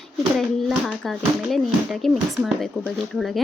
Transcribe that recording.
ಈ ಥರ ಎಲ್ಲ ಹಾಕಾಗಿದ್ಮೇಲೆ ನೀಟಾಗಿ ಮಿಕ್ಸ್ ಮಾಡಬೇಕು ಬಕೆಟ್ ಒಳಗೆ.